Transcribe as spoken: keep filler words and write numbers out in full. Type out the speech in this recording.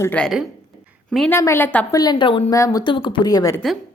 சொல்றாரு. மீனா மேல தப்பு இல்லைன்ற உண்மை முத்துவுக்கு புரிய வருது.